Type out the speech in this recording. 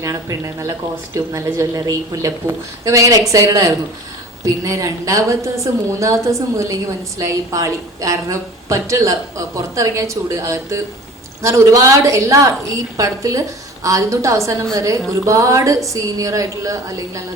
പെണ്ണ്, നല്ല കോസ്റ്റ്യൂം, നല്ല ജ്വല്ലറി, മുല്ലപ്പൂ, ഞാൻ ഭയങ്കര എക്സൈറ്റഡ് ആയിരുന്നു. പിന്നെ രണ്ടാമത്തെ ദിവസം, മൂന്നാമത്തെ ദിവസം മുതൽ എനിക്ക് മനസ്സിലായി പാളി. കാരണം പറ്റില്ല, പുറത്തിറങ്ങിയ ചൂട്, അകത്ത്. കാരണം ഒരുപാട് എല്ലാ ഈ പടത്തിൽ ആദ്യം തൊട്ട് അവസാനം വരെ ഒരുപാട് സീനിയർ ആയിട്ടുള്ള അല്ലെങ്കിൽ.